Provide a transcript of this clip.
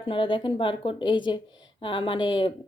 আপনারা দেখেন বারকোড, এই যে মানে।